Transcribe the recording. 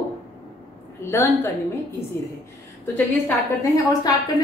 Learn करने में easy रहे। तो चलिए स्टार्ट करते हैं। और स्टार्ट करने